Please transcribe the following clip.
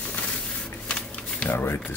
All right,